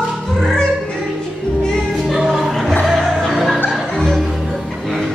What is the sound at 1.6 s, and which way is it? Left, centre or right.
Music, centre.